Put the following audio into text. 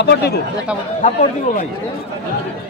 থাপড় দিব, থাপড় দিব ভাই।